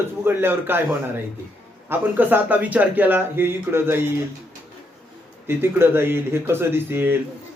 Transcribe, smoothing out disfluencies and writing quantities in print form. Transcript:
उघडल्यावर काय होणार आहे ते आपण कसा आता विचार केला, हे इकडं जाईल, ते तिकडं जाईल, हे कसं दिसेल.